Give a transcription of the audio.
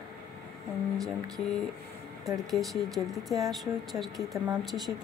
اینجا که تڑکه شی جلدی تیار شد، چرا که تمام چیز شی.